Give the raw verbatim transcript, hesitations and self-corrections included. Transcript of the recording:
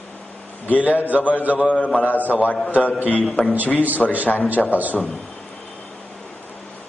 गेल्या जवळजवळ मला असं वाटतं की पंचवीस वर्षांच्या पासून.